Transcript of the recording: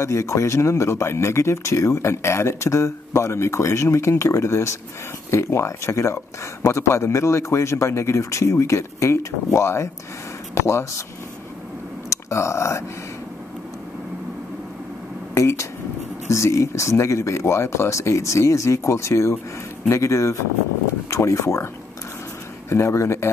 The equation in the middle by negative 2 and add it to the bottom equation, we can get rid of this 8y. Check it out. Multiply the middle equation by negative 2, we get 8y plus 8z. This is negative 8y plus 8z is equal to negative 24. And now we're going to